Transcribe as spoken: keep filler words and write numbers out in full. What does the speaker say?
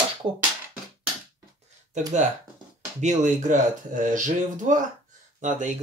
Тогда белые играют жэ эф два. Надо играть.